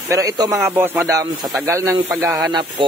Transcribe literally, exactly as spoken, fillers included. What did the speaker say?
Pero ito mga boss, madam, sa tagal ng paghahanap ko,